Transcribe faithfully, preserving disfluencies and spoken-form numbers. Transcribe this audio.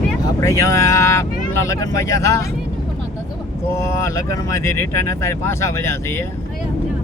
આપણે અહીંયા કુંડલા લગ્નમાં ગયા હતા, તો લગ્નમાંથી રિટર્ન અત્યારે પાછા વળ્યા છીએ.